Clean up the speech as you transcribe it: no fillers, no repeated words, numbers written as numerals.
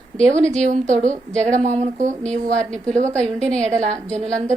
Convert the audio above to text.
దేవుని జీవంతోడు జగడమామునకు నీవు వారిని పిలువక యుండిన ఎడల జనులందరూ.